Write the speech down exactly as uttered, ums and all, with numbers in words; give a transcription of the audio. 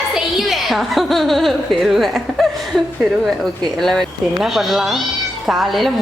செய்வேன். பெருமை பெருமை. ஓகே, எல்லாம் என்ன பண்ணலாம்? காலையில்.